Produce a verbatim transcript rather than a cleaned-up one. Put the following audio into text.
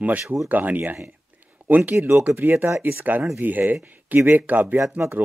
मशहूर कहानियां हैं। उनकी लोकप्रियता इस कारण भी है कि वे काव्यात्मक।